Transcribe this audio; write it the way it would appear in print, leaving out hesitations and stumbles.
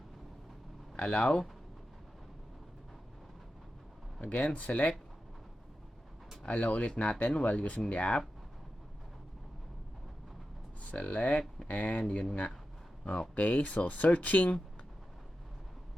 Allow. Again, select. Allow ulit natin while using the app. Select, and yun nga. Okay, so searching.